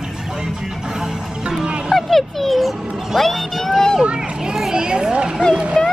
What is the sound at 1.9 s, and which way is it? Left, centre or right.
Music, centre.